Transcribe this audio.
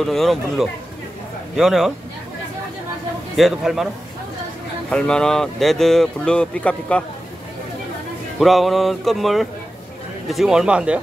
요는 blue. 얘는? 얘도 8만원? 8만원. Red, blue, 삐까삐까. Brown은 끝물. 근데 지금 얼마 한대요?